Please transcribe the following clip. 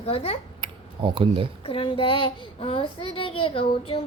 거든? 어, 근데? 그런데 쓰레기가 오줌.